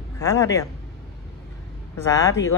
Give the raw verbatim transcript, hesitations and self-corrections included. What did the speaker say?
Khá là đẹp. Giá thì con.